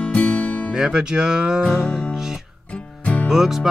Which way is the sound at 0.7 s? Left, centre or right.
Right.